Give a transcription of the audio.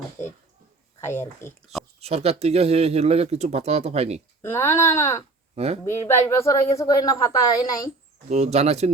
খাই আর কি। সরকার থেকে হে লাগে কিছু ভাতা টাতা পায়নি? না না না। হ্যাঁ? 20-22 বছর হয়ে গেছে, কই না ভাতা এই নাই। তো জানাইছেন?